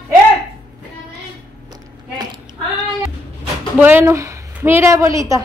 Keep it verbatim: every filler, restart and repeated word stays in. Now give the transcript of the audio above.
¿Eh? ¿Qué? Bueno, mira, abuelita.